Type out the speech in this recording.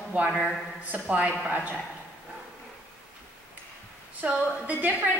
Water Supply Project. So the different